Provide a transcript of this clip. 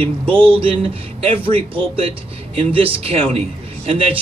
Embolden every pulpit in this county, and that